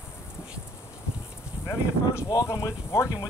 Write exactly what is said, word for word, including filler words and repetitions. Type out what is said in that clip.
Whenever you're first walking with, working with.